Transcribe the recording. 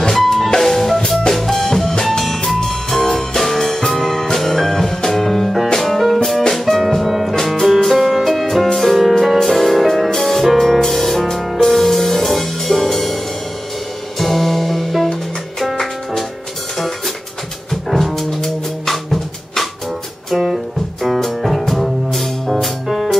(no speech)